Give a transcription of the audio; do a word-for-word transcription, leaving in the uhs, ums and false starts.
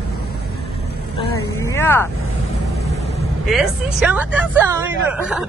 Aí, ó. Esse chama atenção, hein, Ju?